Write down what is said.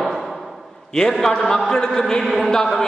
ஏற்காடு மக்களுக்கு மீட்பு உண்டாக.